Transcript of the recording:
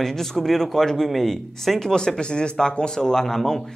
De descobrir o código IMEI sem que você precise estar com o celular na mão